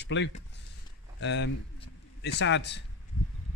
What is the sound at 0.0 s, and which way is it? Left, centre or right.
Speech, left.